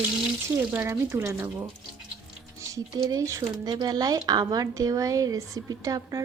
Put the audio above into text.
নিয়েছি, এবার আমি তুলে নেব। শীতের এই সন্ধেবেলায় আমার দেওয়া এই রেসিপিটা আপনারা